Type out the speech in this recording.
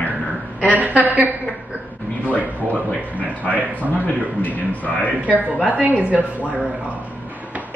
Ironer. And ironer. You need to like pull it, like kind of tie it. Sometimes I do it from the inside. Careful, that thing is gonna fly right off.